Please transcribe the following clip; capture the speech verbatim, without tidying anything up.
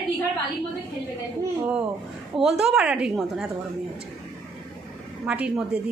দীঘার বালির মধ্যে খেলবে তাই। ও ও বলতেও পারে না ঠিক মতন, এত বড় মেয়ে হচ্ছে। মাটির মধ্যে।